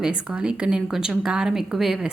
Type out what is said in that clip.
వేసుకోవాలి. ఇక్కడ నేను కొంచెం కారం ఎక్కువే.